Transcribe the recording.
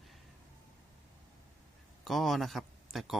ก็นะครับแต่ก่